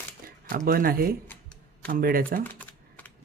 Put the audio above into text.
हा बन आहे आंबेड्याचा.